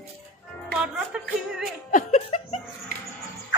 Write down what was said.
จอดรถสักทีสิ